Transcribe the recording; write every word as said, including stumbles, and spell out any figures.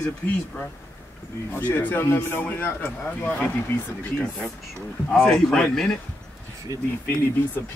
A piece, bro. Oh shit, tell him let me know when you out there. fifty beats a piece. You said he one minute? fifty, fifty beats a piece.